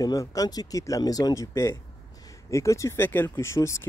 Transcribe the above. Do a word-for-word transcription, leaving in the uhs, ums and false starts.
Quand tu quittes la maison du Père et que tu fais quelque chose qui